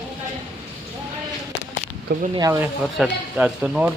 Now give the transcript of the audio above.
ખબર નહીં આવે વરસાદ. આજ તો નોર.